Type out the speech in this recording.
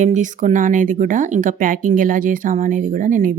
ఏం తీసుకున్నా అనేది కూడా, ఇంకా ప్యాకింగ్ ఎలా చేసామనేది కూడా నేను.